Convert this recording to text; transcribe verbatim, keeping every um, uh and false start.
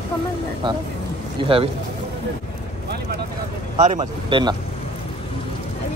ආ, you have it. හරි මචං, දෙන්න.